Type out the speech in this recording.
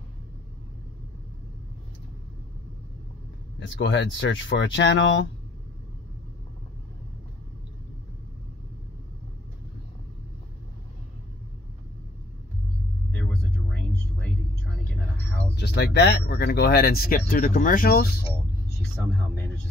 Let's go ahead and search for a channel. There was a deranged lady trying to get out of house. Just like that, we're gonna go ahead and skip through the commercials. She somehow manages.